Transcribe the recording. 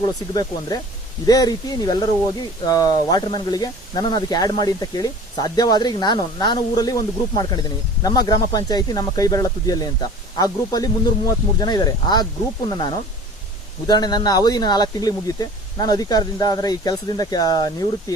ಸಿಗಬೇಕು ಅಂದ್ರೆ ಇದೇ ರೀತಿ ನೀವೆಲ್ಲರೂ ಹೋಗಿ ವಾಟರ್ ಮ್ಯಾನ್ಗಳಿಗೆ ನನ್ನನ್ನು ಅದಕ್ಕೆ ಆಡ್ ಮಾಡಿ ಅಂತ ಕೇಳಿ. ಸಾಧ್ಯವಾದ್ರೆ ಈಗ ನಾನು ಊರಲ್ಲಿ ಒಂದು ಗ್ರೂಪ್ ಮಾಡ್ಕೊಂಡಿದ್ದೀನಿ, ನಮ್ಮ ಗ್ರಾಮ ಪಂಚಾಯಿತಿ ನಮ್ಮ ಕೈ ಬೆರಳ ತುದಿಯಲ್ಲಿ ಅಂತ. ಆ ಗ್ರೂಪಲ್ಲಿ 333 ಜನ ಇದ್ದಾರೆ. ಆ ಗ್ರೂಪ್ ನಾನು ಉದಾಹರಣೆ, ನನ್ನ ಅವಧಿನ 4 ತಿಂಗಳಿಗೆ ಮುಗಿಯುತ್ತೆ. ನಾನು ಅಧಿಕಾರದಿಂದ ಅಂದ್ರೆ ಈ ಕೆಲಸದಿಂದ ನಿವೃತ್ತಿ.